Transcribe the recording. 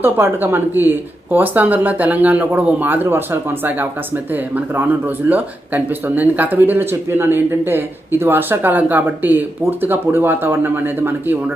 పాటుగా మనకి కోస్తాంధ్రలో, తెలంగాణలో కూడా ఓ మాదిరి వర్షాలు కొనసాగే అవకాశం అయితే మనకు రానున్న రోజుల్లో కనిపిస్తుంది. నేను గత వీడియోలో చెప్పి ఉన్నాను ఏంటంటే ఇది వర్షాకాలం కాబట్టి పూర్తిగా పొడి వాతావరణం అనేది మనకి ఉండడం.